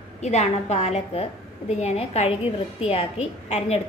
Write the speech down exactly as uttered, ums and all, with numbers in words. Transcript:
ഇതാണ് പാലക്ക്. ഇത് ഞാൻ കഴുകി വൃത്തിയാക്കി അരിഞ്ഞെടുത്തു.